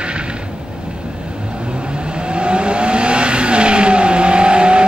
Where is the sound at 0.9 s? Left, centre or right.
Right.